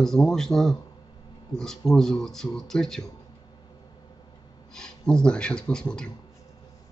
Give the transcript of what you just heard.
Возможно, воспользоваться вот этим. Не знаю, сейчас посмотрим.